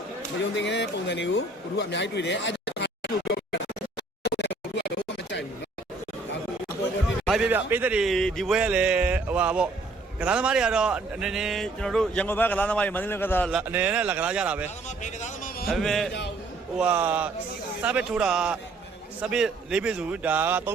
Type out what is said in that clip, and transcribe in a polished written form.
မယုံတင်ခဲ့တဲ့ပုံစံတွေကိုကိုတို့ကအများကြီးတွေ့တယ်အဲဒါကိုပြောကိုတို့ကတော့မကြိုက်ဘူးနော်ဒါကိုပေါ်ပေါ်တင် ဘာပြပြပေးတဲ့ဒီပွဲကလည်းဟိုပါပေါ့ကစားသမားတွေကတော့အနေနဲ့ကျွန်တော်တို့ရန်ကုန်ဘက်ကစားသမားတွေမန္တလေးကစားအနေနဲ့လာကစားကြတာပဲ။ဒါပေမဲ့ဟိုဟာစားပစ်ထိုးတာစားပစ်လေးပစ်ဆိုဒါက